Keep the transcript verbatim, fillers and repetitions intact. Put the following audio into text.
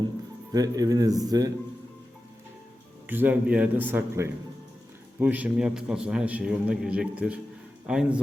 Ve evinizde güzel bir yerde saklayın. Bu işlemi yaptıktan sonra her şey yoluna girecektir. Aynı